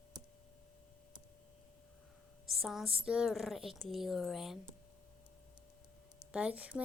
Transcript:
Sansür ekliyorum. Bakma.